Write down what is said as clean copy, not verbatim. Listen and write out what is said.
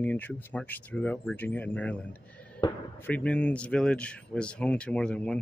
Union troops marched throughout Virginia and Maryland. Freedmen's Village was home to more than